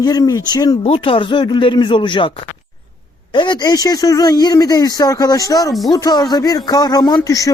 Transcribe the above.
20 için bu tarzda ödüllerimiz olacak. Evet, EŞ sezon 20'de ise arkadaşlar bu tarzda bir kahraman tişörtü.